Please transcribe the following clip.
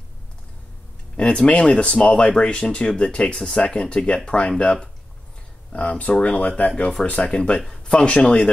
And it's mainly the small vibration tube that takes a second to get primed up. So we're going to let that go for a second. But functionally,